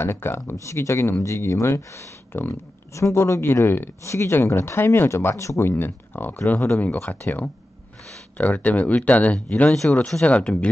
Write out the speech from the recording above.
않을까. 그럼 시기적인 움직임을 좀 숨고르기를 시기적인 그런 타이밍을 좀 맞추고 있는 그런 흐름인 것 같아요. 자, 그렇기 때문에 일단은 이런 식으로 추세가 좀.